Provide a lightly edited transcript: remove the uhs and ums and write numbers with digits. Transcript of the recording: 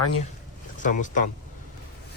Так само стан.